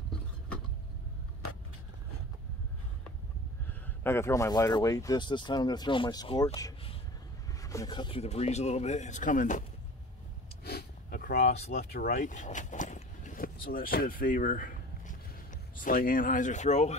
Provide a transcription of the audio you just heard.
I'm gonna throw my lighter weight disc this time. I'm gonna throw my Skorch. I'm gonna cut through the breeze a little bit. It's coming across left to right, so that should favor slight anhyzer throw.